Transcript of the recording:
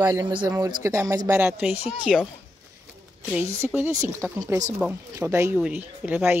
Olha, meus amores, que tá mais barato é esse aqui, ó. 3,55, tá com preço bom, que é o da Yuri. Vou levar.